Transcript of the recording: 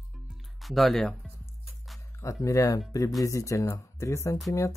Далее отмеряем приблизительно 3 см.